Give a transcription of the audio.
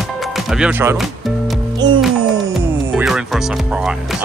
Have you ever tried one? Ooh, you're in for a surprise.